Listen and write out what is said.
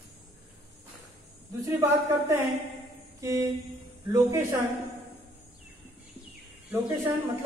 दूसरी बात करते हैं कि लोकेशन। लोकेशन मतलब।